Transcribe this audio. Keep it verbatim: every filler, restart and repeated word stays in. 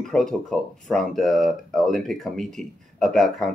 Protocol from the Olympic Committee about.